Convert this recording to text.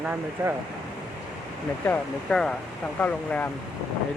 นะเมเจอร์ เมเจอร์ เมเจอร์ทางเข้าโรงแรม